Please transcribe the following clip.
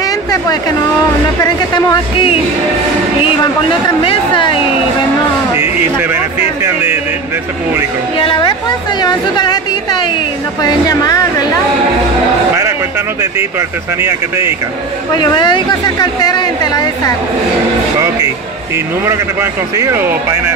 Gente, pues que no esperen que estemos aquí y van por nuestras mesas y vernos. Y se benefician de ese público. Y a la vez pues se llevan su tarjetita y nos pueden llamar, ¿verdad? Mayra, cuéntanos de ti, tu artesanía, ¿qué te dedicas? Pues yo me dedico a hacer carteras en tela de saco. Ok. ¿Y número que te puedan conseguir o página de